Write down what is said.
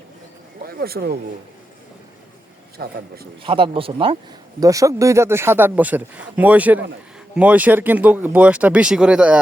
কয় বছর হবো? 7-8 বছর। 7-8 বছর না? দর্শক, দুই দাঁতে 7-8 বছর। মহিষের কিন্তু বয়সটা বেশি করে।